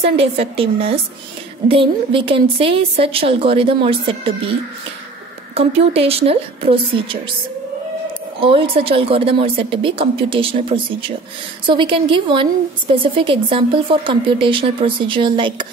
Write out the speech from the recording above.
And effectiveness, then we can say such algorithm are said to be computational procedures. All such algorithm are said to be computational procedure. So we can give one specific example for computational procedure like